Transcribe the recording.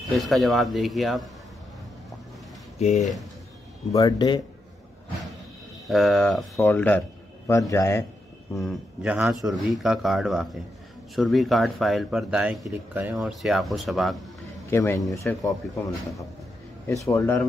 तो इसका जवाब देखिए आप कि बर्थडे फोल्डर पर जाएं जहां सुरभि का कार्ड वाक़ है। सुरभि कार्ड फाइल पर दाएं क्लिक करें और सियाक़ व सबाक के मेन्यू से कॉपी को मुंतखब करें। इस फोल्डर।